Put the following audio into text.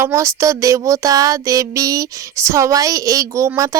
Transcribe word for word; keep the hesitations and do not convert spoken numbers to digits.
সমস্ত দেবতা দেবী সবাই এই গোমাতা।